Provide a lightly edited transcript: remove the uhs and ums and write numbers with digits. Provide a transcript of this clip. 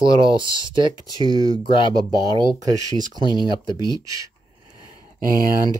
Little stick to grab a bottle because she's cleaning up the beach. And